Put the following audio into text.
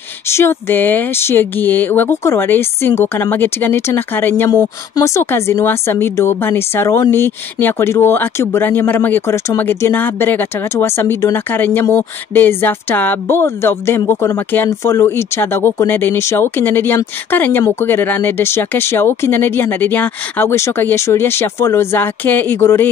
Ciothe ciĩgiĩ we gũkorwo arĩ single kana magĩtiganĩte na Karen Nyamu. Moso cousin wa Samidoh Bernice Saroni nĩ akorirwo akiumbũrania marĩa magĩkoretwo magĩthiĩ na mbere gatagatĩ wa Samidoh na Karen Nyamu days after both of them gũkorwo makĩ unfollow each other gũkũ nenda-inĩ cia ũkinyanĩria. Karen Nyamu kũgerera nenda ciake cia ũkinyanĩria na rĩrĩa agwĩcokagia ciũria cia follow zake igũrũ.